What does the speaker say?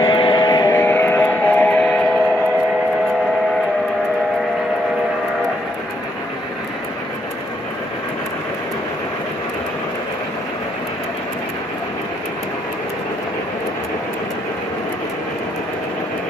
(no speech)